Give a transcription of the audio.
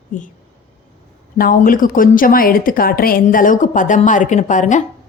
நான் உங்களுக்கு கொஞ்சமாக எடுத்து காட்டுறேன் எந்த அளவுக்கு பதமாக இருக்குன்னு பாருங்கள்.